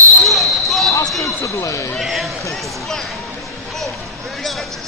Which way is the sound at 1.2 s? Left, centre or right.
Left.